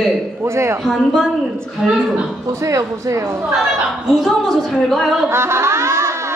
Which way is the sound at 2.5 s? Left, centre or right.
Right.